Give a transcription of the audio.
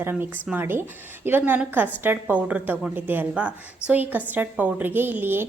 ಥರ ಮಿಕ್ಸ್ ಮಾಡಿ. ಇವಾಗ ನಾನು ಕಸ್ಟರ್ಡ್ ಪೌಡ್ರ್ ತೊಗೊಂಡಿದ್ದೆ ಅಲ್ವಾ, ಸೊ ಈ ಕಸ್ಟರ್ಡ್ ಪೌಡ್ರಿಗೆ ಇಲ್ಲಿ ಏನು